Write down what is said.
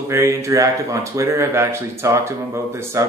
Very interactive on Twitter. I've actually talked to him about this subject.